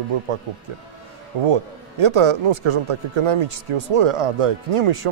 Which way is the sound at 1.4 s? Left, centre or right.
Right.